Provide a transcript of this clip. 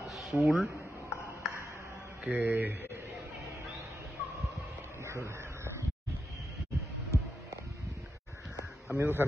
Azul, que... Híjole. Amigos,